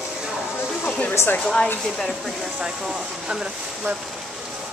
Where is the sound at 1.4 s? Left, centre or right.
Centre.